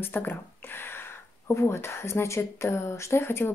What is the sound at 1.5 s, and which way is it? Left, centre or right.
Speech, left.